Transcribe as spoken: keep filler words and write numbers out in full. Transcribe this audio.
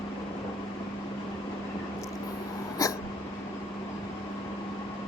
(no speech)